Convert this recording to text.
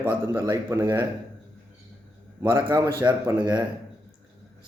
பார்த்துருந்தா லைக் பண்ணுங்கள், மறக்காமல் ஷேர் பண்ணுங்கள்.